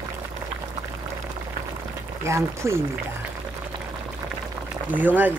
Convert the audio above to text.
양푸입니다. 유용하게.